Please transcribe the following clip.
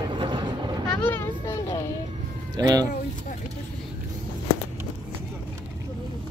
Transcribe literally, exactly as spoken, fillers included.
আমি। কেন?